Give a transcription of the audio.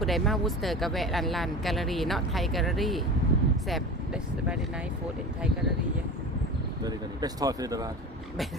ผู้ใดมาวูสเตอร์ก็แวะร้านแกลเลอรี่เนาะไทยแกลเลอรี่แซ่บ That's very nice food in Thai gallery, yeah. Very, very. Best Thai food I've had.